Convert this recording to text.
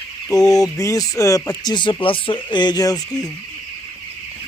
तो 20-25 plus as है उसकी।